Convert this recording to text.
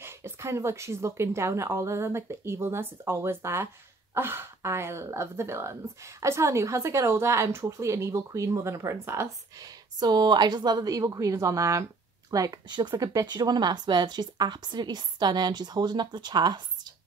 It's kind of like she's looking down at all of them, like the evilness is always there. Oh, I love the villains. I'm telling you, as I get older, I'm totally an evil queen more than a princess. So I just love that the evil queen is on there. Like, she looks like a bitch you don't want to mess with. She's absolutely stunning. She's holding up the chest.